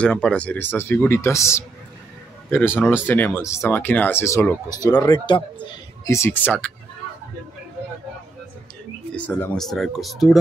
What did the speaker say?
Eran para hacer estas figuritas, pero eso no los tenemos. Esta máquina hace solo costura recta y zigzag. Esta es la muestra de costura.